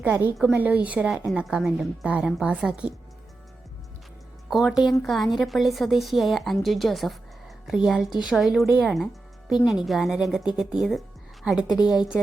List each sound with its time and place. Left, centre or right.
0.0 s a woman's voice: right; by 2.0 s centre
2.0 s a woman's voice: centre
4.4 s a woman's voice: centre
5.0 s a woman's voice: centre
7.7 s a woman's voice: centre